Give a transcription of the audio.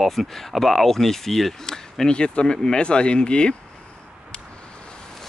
Aber auch nicht viel. Wenn ich jetzt da mit dem Messer hingehe,